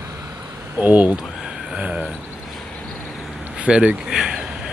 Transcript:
Old Fettig.